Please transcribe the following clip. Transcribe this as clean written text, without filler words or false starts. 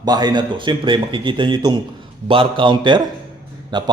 Bahay na to. Siyempre, makikita niyo itong bar counter.